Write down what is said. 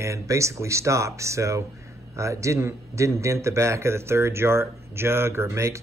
And basically stopped. So it didn't dent the back of the third jug or make